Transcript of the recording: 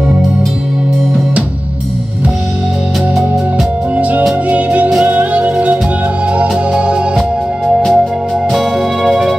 온전히 빛나는 것과.